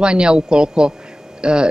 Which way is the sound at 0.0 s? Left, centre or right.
Right.